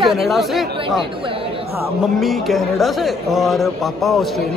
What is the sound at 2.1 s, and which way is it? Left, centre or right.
Speech, centre.